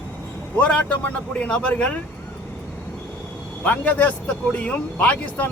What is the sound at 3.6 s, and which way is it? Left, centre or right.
Speech, left.